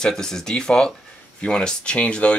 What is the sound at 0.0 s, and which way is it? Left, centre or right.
Speech, centre.